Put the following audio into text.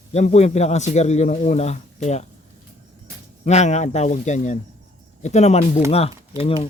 Yan po yung pinakang sigarilyo nung una. Kaya nganga ang tawag dyan yan. Ito naman bunga. Yan yung